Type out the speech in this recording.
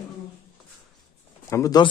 हाम्रो दर्शक।